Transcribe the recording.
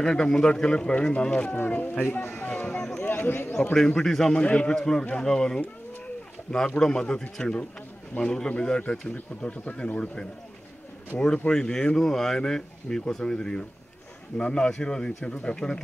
ఎందుకంటే ముందటికెళ్ళి ప్రవీణ్ నల్లాడుతున్నాడు. అప్పుడు ఎంపీటీ సామాన్ గెలిపించుకున్నాడు గంగావను, నాకు కూడా మద్దతు ఇచ్చిండు. మన ఊర్లో మెజారిటీ వచ్చింది. కొద్దితో నేను ఓడిపోయాను. ఓడిపోయి నేను ఆయనే మీకోసమే తిరిగినాం. నన్ను ఆశీర్వదించారు. గట్లనే.